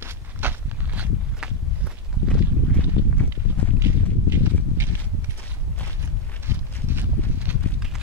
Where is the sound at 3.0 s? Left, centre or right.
Right.